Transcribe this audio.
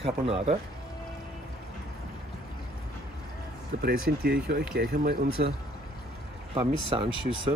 Caponata. Da präsentiere ich euch gleich einmal unser Parmesanschüssel.